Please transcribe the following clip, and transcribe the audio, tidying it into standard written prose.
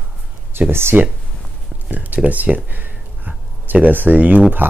这个线，这个线啊，这个是 U 盘。